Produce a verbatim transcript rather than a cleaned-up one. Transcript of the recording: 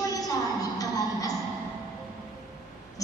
湯沢に停まります。